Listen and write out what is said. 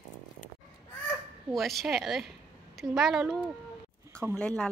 หัวแฉะเลย ถึงบ้านแล้วลูก ของเล่นร้าน